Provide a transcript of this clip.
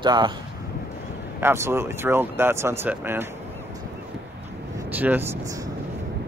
Absolutely thrilled at that sunset, man. Just